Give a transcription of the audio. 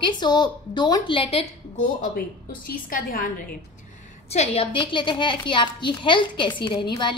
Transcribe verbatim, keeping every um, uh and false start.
So don't let it go away, उस चीज़ का ध्यान रहे। चलिए अब देख लेते हैं कि आपकी हेल्थ कैसी रहने वाली।